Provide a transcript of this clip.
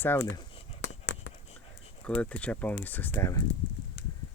Севди, коли тече повністю з тебе.